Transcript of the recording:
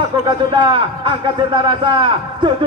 Lakukan sudah, angkat Sirna Rasa.